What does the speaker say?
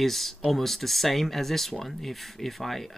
Is almost the same as this one. If I